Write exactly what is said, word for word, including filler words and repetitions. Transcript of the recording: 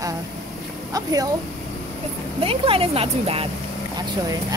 Uh, uphill. The incline is not too bad, actually.